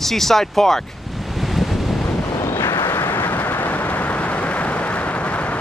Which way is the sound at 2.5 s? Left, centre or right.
Left.